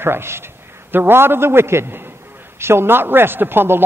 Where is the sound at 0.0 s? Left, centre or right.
Right.